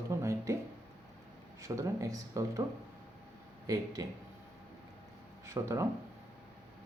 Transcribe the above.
To 90, সুতরাং x equal to 18। সুতরাং।